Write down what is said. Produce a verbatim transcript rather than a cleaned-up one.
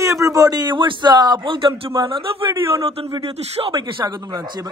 Everybody, what's up? Welcome to my another video. নতুন ভিডিওতে সবাইকে স্বাগতম জানাচ্ছি। এবং